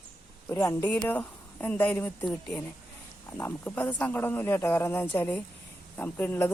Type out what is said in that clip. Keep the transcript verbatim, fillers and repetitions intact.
ഒരു രണ്ട് കിലോ എന്തായാലും വിത്ത് കിട്ടിയേനെ. നമുക്കിപ്പോൾ അത് സങ്കടമൊന്നുമില്ല കേട്ടോ. കാരണം എന്താണെന്ന് വെച്ചാൽ നമുക്കുള്ളത്.